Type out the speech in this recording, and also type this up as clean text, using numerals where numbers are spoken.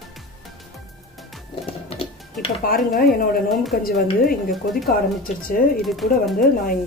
இப்போ பாருங்கள், என்னோட நோம்பு கஞ்சி வந்து இங்கே கொதிக்க ஆரம்பிச்சிருச்சு. இது கூட வந்து நான் இங்கே